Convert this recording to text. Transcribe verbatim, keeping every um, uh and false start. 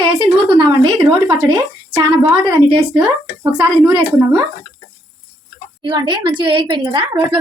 వేసి నూరుకుందామండి. ఇది రోటి పచ్చడి, చాలా బాగుంటుందండి టేస్ట్. ఒకసారి ఇది నూరేసుకుందాము. ఇదిగోండి, మంచిగా వేగిపోయింది కదా రోట్లో.